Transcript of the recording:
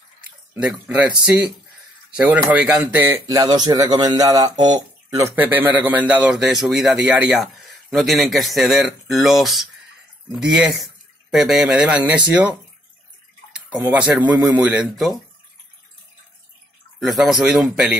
De Red Sea. Según el fabricante, la dosis recomendada o los ppm recomendados de subida diaria no tienen que exceder los 10 ppm de magnesio. Como va a ser muy, muy, muy lento, lo estamos subiendo un pelín.